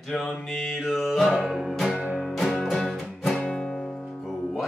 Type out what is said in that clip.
Don't need love. What?